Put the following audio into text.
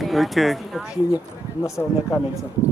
Okay. Общині населення Кам'янця.